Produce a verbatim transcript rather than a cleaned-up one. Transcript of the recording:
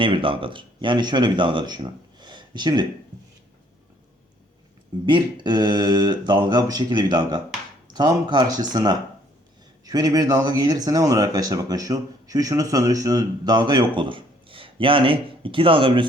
Bir dalgadır. Yani şöyle bir dalga düşünün. Şimdi bir e, dalga bu şekilde bir dalga. Tam karşısına şöyle bir dalga gelirse ne olur arkadaşlar? Bakın şu, şu şunu söndürür, şunu dalga yok olur. Yani iki dalga birbirini